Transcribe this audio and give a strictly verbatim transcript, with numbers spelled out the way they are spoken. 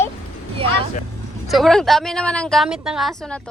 Yeah. Sobrang dami naman ang gamit ng aso na to.